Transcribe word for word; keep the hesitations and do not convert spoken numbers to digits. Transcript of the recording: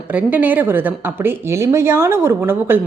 ரெண்டு நேர விரதம், அப்படி எளிமையான ஒரு உணவுகள்.